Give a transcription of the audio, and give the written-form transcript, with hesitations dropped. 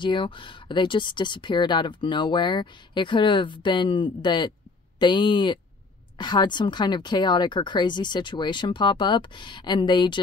You, or they just disappeared out of nowhere. It could have been that they had some kind of chaotic or crazy situation pop up and they